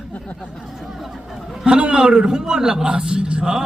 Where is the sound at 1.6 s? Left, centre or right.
Right.